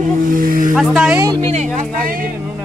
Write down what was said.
Hasta él, mire, hasta él.